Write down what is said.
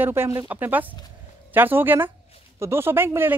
रुपये हमने अपने पास, 400 हो गया ना, तो 200 बैंक में ले लेंगे।